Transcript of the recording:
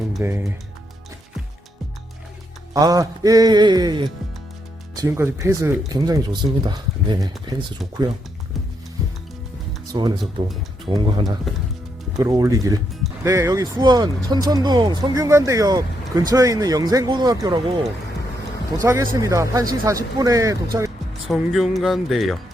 네. 아, 예. 지금까지 페이스 굉장히 좋습니다. 네, 페이스 좋고요. 수원에서 또 좋은 거 하나 끌어올리기를. 네, 여기 수원 천천동 성균관대역 근처에 있는 영생고등학교라고 도착했습니다. 1시 40분에 도착. 성균관대역.